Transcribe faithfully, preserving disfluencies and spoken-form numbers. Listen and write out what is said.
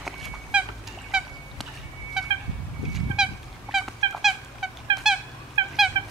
(no speech)